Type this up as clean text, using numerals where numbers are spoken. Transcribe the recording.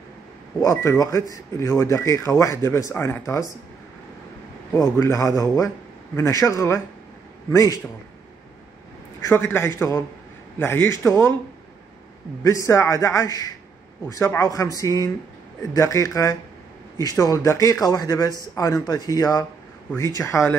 واعطي الوقت اللي هو دقيقة واحدة بس أنا اعتاز، وأقول له هذا هو. من اشغله ما يشتغل. شو وقت راح يشتغل؟ راح يشتغل بالساعة 11:57 دقيقة، يشتغل دقيقة واحدة بس أنا انطيت اياه، وهيك حالة.